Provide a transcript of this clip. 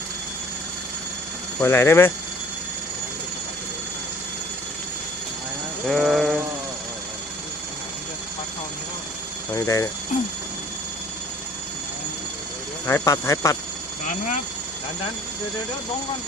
ปล่อยไหลได้ไหม เออ เอายังไงเนี่ย หายปัดหายปัด ดันครับ ดันดันเดี๋ยวเดี๋ยวเดี๋ยวลงก่อน